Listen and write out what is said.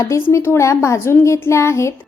आधीच मी थोड्या भाजून घेतल्या आहेत.